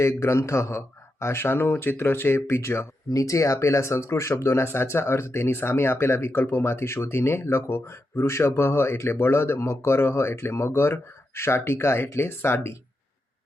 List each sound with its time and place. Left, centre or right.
0.0 s a man's voice: left